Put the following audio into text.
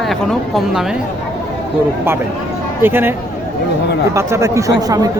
এখনো কম দামে গরু পাবেন। এখানে এই বাচ্চাটা কি সমস্যা আমি একটু।